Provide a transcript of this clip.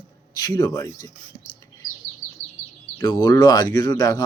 ছিল বাড়িতে। তো বললো আজকে তো দেখা।